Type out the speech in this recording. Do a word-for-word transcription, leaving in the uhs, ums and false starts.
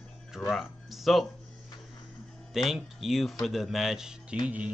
Drop. So, thank you for the match. G G.